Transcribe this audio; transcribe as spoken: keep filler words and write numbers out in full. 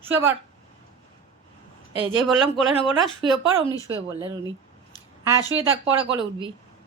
শুয়ে পড়। এই যে বললাম কোলে নেবো না, শুয়ে পড়, অমনি শুয়ে পড়লেন উনি। হ্যাঁ শুয়ে থাক, পরে কোলে উঠবি।